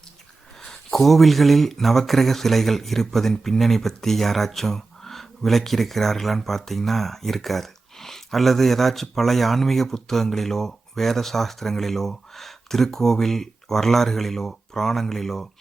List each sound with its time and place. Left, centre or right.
0.6 s speech: centre